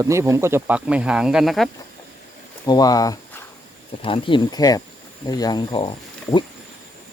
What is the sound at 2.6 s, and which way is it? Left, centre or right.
Speech, centre.